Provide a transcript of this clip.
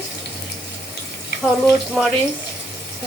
হলুদ, মরিচ।